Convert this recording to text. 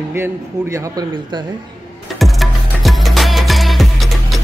Indian food यहाँ पर मिलता है।